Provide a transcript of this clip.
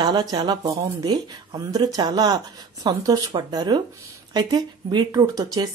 చాలా చాలా బాగుంది. అందరూ చాలా సంతోషపడ్డారు. అయితే బీట్రూట్తో చేసి.